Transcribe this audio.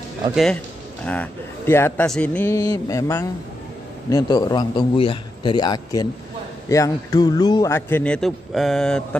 Oke, nah di atas ini memang ini untuk ruang tunggu ya dari agen. Yang dulu agennya itu.